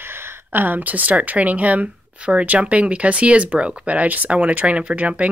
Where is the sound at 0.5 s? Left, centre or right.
Right.